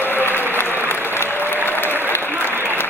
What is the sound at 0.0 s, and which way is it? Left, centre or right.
Applause, left.